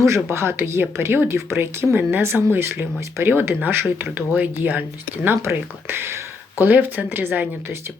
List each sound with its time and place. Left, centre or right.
0.0 s speech: right
5.4 s speech: right
6.7 s speech: right